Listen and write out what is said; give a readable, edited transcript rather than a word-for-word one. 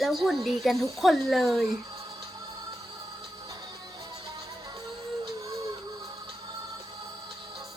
แล้วหุ่นดีกันทุกคนเลย